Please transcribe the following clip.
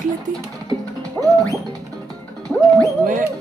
Kleti.